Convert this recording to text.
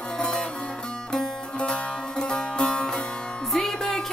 Zîbe.